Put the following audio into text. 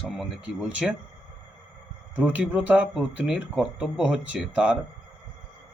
সম্বন্ধে কি বলছে? পতিব্রতা পত্নীর কর্তব্য হচ্ছে তার।